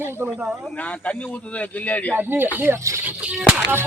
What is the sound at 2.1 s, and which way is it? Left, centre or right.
Speech, right.